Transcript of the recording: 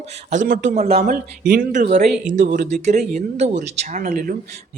அது மட்டுமல்லாமல் இன்று வரை இந்த ஒரு திக்ரை எந்த ஒரு சேனலிலும்